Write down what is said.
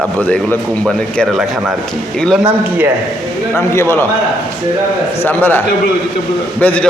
এগুলো কোম্পানির কেরালা খানা আর কি। এগুলোর নাম কি? নাম কি বলো? সাম্বারা। ভেজিটেবল।